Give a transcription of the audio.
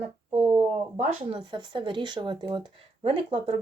Бажано це все вирішувати. От виникла проблема.